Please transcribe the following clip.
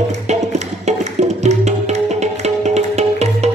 (no speech)